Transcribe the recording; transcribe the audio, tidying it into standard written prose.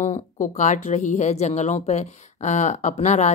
को काट रही है, जंगलों पे अपना राज।